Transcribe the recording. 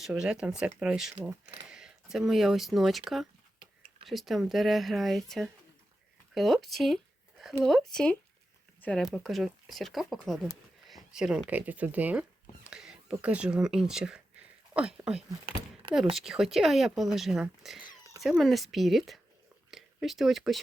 Що вже там все пройшло. Це моя ось ночка. Щось там дере грається. Хлопці, хлопці. Зараз я покажу, сірка покладу. Сірунька йде туди. Покажу вам інших. Ой, ой, на ручки хотіла, а я положила. Це в мене спіріт. Бачите, очко.